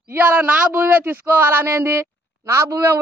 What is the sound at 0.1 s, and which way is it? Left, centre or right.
A man's voice, right.